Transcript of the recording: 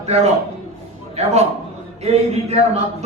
13 এবং এই রিটের মাধ্যমে।